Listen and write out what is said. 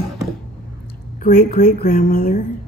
Great-great-grandmother.